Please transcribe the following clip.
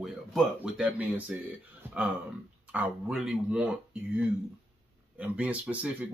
Well. But with that being said, I really want you, and being specific.